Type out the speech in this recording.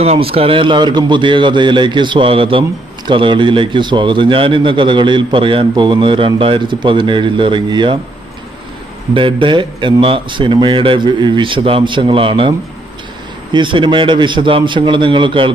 നമസ്കാരം, എല്ലാവർക്കും പുതിയ കഥയിലേക്ക് സ്വാഗതം, കഥകളിയിലേക്ക് സ്വാഗതം. ഞാനിന്ന് കഥകളിയിൽ പറയാൻ പോകുന്നത് 2017 ഇറങ്ങിയ ഡെഡ് എന്ന സിനിമയുടെ വിശദാംശങ്ങളാണ്. ഈ സിനിമയുടെ വിശദാംശങ്ങൾ നിങ്ങൾ